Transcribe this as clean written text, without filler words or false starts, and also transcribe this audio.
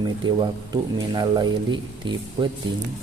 Mimiti waktu minal laili ti peuting.